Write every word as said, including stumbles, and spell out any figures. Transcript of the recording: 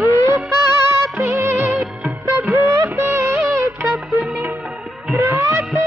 भूखा पेट तो भूखे सपने, रोटी।